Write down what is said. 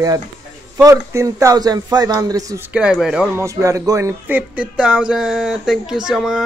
We have 14,500 subscribers, almost we are going 50,000. Thank you so much.